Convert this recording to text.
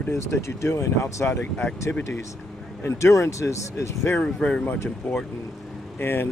It is that you're doing outside of activities, endurance is very, very much important. And